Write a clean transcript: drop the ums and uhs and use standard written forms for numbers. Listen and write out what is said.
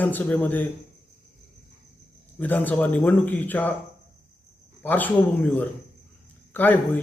विधानसभेमध्ये विधानसभा निवडणुकीच्या पार्श्वभूमीवर काय होईल?